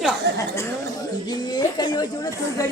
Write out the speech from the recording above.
இதையே கை வச்சு விட தூக்கி.